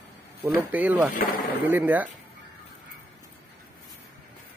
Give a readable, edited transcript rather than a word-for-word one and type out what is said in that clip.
Ulog tiil ba? Nabilin dia.